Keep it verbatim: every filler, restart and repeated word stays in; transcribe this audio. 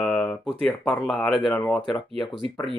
poter parlare della nuova terapia così prima.